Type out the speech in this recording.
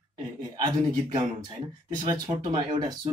ए, आधुनिक गीत गाउनुहुन्छ होइन? त्यसो भए छोटोमा एउटा।